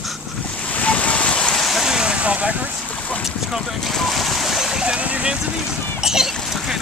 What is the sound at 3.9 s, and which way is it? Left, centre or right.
Boat, centre.